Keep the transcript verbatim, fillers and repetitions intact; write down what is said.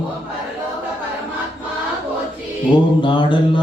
ஓம் நாடெல்லாம்.